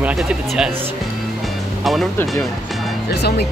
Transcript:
We're not going to take the test. I wonder what they're doing. There's only